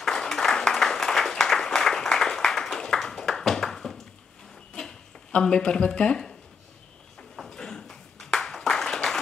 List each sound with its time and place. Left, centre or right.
0.0 s applause: centre
5.4 s speech: centre
7.5 s a sound: centre